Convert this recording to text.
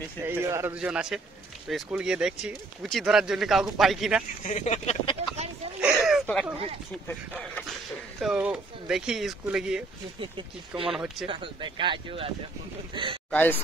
এই আরো দুজন আছে। তো স্কুল গিয়ে দেখছি কুচি ধরার জন্য কাউকে পাই কিনা। তো দেখি স্কুলে গিয়ে কি কেমন হচ্ছে। গাইস।